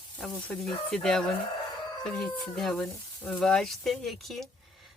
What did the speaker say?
Або подивіться, де вони. Подивіться, де вони. Ви бачите, які?